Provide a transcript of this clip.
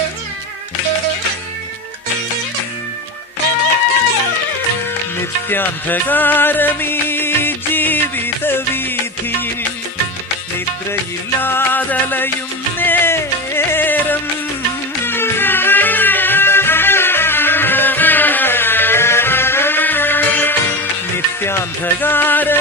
നിത്യാന്ധകാരമീ ജീവിത വീഥിയിൽ നിദ്രയില്ലാതലയും നേരം. നിത്യാന്ധകാര.